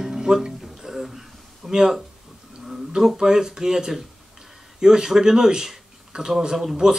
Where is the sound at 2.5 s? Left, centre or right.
Centre.